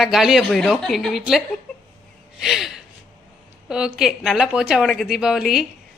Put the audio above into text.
காலியாக போயிடும் எங்கள் வீட்டில். ஓகே, நல்லா போச்சா உனக்கு தீபாவளி?